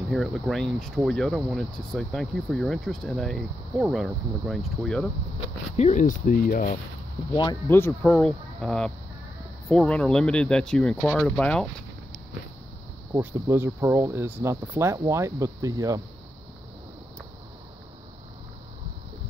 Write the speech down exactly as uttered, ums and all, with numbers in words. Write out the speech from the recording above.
Here at LaGrange Toyota, I wanted to say thank you for your interest in a four runner from LaGrange Toyota. Here is the uh, white Blizzard Pearl uh, four runner Limited that you inquired about. Of course, the Blizzard Pearl is not the flat white, but the uh,